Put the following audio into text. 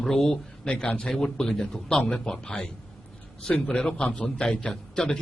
รู้ในการใช้อาวุธปืนอย่างถูกต้องและปลอดภัย ซึ่งก็ได้รับความสนใจจากเจ้าหน้าที่